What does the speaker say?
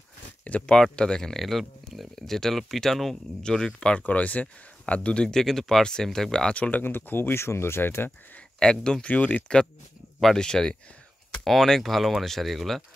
এই যে পাড়টা দেখেন, এটা যেটা হলো পিটানো জরির পাড় করা হয়েছে, আর দুদিক দিয়ে কিন্তু পাড় সেম থাকবে। আঁচলটা কিন্তু খুবই সুন্দর শাড়িটা, একদম পিওর ইতকাত পাড়ের শাড়ি, অনেক ভালো মানের শাড়ি এগুলা।